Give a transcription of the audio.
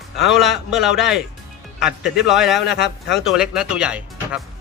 เอาละเมื่อเราได้ อัดเสร็จเรียบร้อยแล้วนะครับ ทั้งตัวเล็กและตัวใหญ่นะครับ